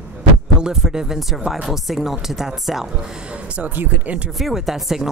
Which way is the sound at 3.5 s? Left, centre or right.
Right.